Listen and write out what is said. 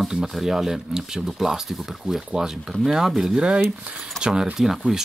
In materiale pseudoplastico, per cui è quasi impermeabile, direi. C'è una retina qui.